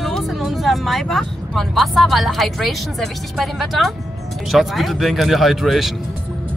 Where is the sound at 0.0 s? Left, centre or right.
Centre.